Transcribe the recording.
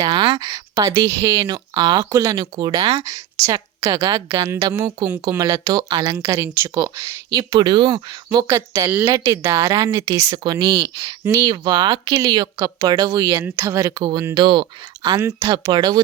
15 ఆకులను కూడా చక్కగా గంధము కుంకుమలతో అలంకరించుకో. ఇప్పుడు ఒక తెల్లటి దారాన్ని తీసుకొని నీ వాకిలి యొక్క పొడవు ఎంతవరకు ఉందో అంత పొడవు.